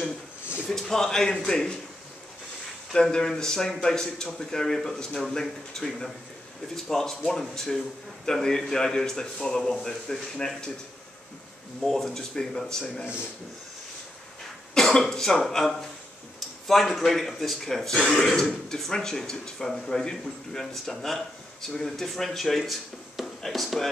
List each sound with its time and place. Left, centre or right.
0.7 s speech: centre
2.9 s speech: centre
11.8 s speech: centre
14.7 s speech: centre
17.9 s speech: centre
18.2 s speech: centre